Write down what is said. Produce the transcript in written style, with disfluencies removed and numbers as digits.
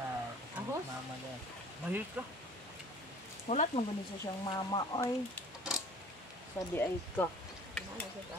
Ahos? Mama din. Mahirap ka. Hulat man guni sa siyang mama oy. Sa di ay ka.